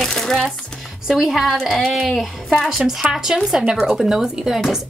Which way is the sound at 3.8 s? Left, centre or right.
Centre.